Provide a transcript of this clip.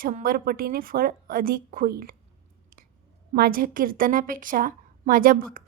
100 पटीने फळ अधिक होईल. माझ्या कीर्तनापेक्षा माझ्या भक्त.